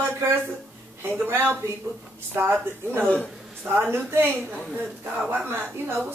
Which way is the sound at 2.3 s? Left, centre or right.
Right.